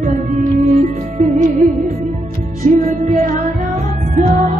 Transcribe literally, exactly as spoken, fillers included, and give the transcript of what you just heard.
쉬운 게 하나 없어.